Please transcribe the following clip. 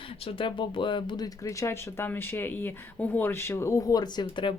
Що треба будуть кричати, що там ще і угорців треба.